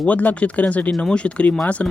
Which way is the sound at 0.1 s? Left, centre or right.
Left.